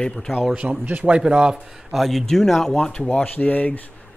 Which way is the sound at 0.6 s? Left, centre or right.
Right.